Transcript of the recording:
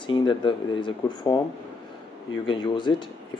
Seen that there is a good form, you can use it. If